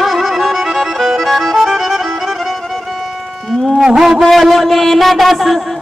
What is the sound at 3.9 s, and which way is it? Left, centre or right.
A man's voice, centre.